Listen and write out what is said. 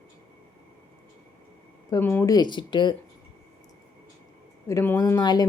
ഇപ്പോൾ മൂടി വെച്ചിട്ട് ഒരു 3-4.